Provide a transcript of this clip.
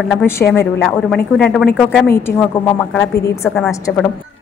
വിഷയം വരില്ല. 1 മണിക്കും 2 മണിക്കൊക്കെ മീറ്റിംഗ് വെക്കുമ്പോൾ മക്കളെ പീരീഡ്സൊക്കെ നഷ്ടപ്പെടും.